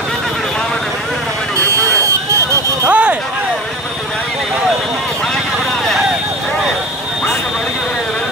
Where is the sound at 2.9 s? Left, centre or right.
Centre.